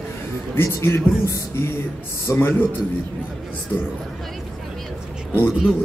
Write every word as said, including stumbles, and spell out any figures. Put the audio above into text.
Ведь Эльбрус и с самолета видно здорово. Улыбнулась.